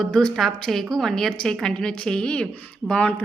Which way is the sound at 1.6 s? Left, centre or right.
Centre.